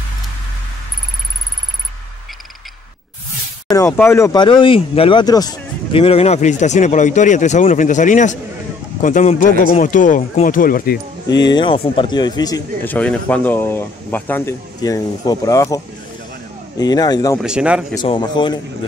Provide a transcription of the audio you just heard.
Bueno, Pablo Parodi de Albatros, primero que nada, felicitaciones por la victoria, 3-1 frente a Salinas. Contame un poco cómo estuvo el partido. Y no, fue un partido difícil, ellos vienen jugando bastante, tienen juego por abajo. Y nada, intentamos presionar, que somos más jóvenes.